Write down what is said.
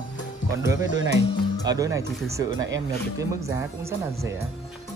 Còn đối với đôi này, ở đôi này thì thực sự là em nhập được cái mức giá cũng rất là rẻ.